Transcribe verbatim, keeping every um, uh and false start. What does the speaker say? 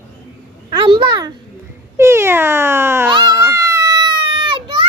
আম্বা। ইয়া।